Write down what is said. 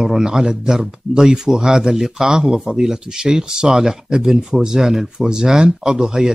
نور على الدرب. ضيف هذا اللقاء هو فضيلة الشيخ صالح بن فوزان الفوزان، عضو هيئة.